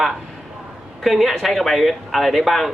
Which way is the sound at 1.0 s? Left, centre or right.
Centre.